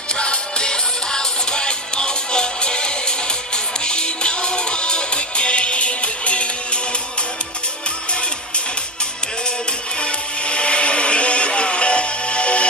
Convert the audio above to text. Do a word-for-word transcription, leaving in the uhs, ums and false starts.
Drop this house right on the head. We know what we came to do.